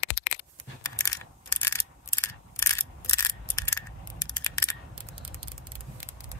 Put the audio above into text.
(no speech)